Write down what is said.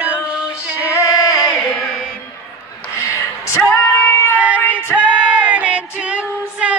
No shame. Turning every turn into